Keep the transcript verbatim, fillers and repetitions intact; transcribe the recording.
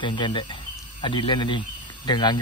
Kengken dek. Adilen tadi dengan.